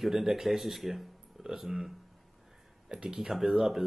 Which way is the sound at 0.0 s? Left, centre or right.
Centre.